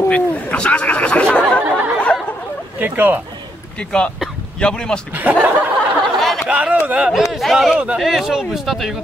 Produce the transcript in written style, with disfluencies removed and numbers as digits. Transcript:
ガシャガシャガシャガシャガシャ。結果は？結果敗れまして。だろうな、だろうな。勝負したということ。